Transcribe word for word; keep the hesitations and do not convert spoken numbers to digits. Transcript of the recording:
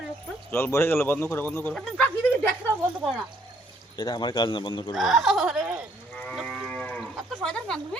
জল ভরে গেল, বন্ধ করো, বন্ধ করো। দেখে দাও, বন্ধ করো না। এটা আমার কাজ না, বন্ধ করবো। আরে, এত শয়তান কেন তুমি?